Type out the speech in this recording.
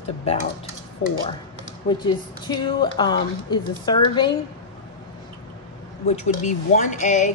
About 4, which is 2 is a serving, which would be 1 egg.